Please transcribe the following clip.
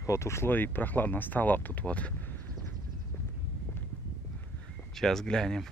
Вот ушло и прохладно стало тут вот. Сейчас глянем.